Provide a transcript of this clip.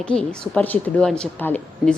సుపరిచితుడు అని చెప్పాలి.